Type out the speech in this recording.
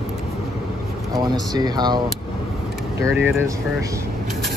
I want to see how dirty it is first.